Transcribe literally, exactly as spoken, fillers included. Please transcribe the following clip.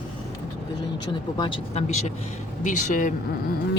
Тут ви вже нічого не побачите, там більше, більше.